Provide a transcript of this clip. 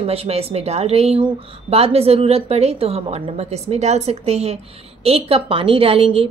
चम्मच मैं इसमें डाल रही हूँ। बाद में ज़रूरत पड़े तो हम और नमक इसमें डाल सकते हैं। 1 कप पानी डालेंगे।